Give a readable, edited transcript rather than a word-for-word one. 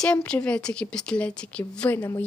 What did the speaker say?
Всем приветики, пистолетики! Ви на моєму.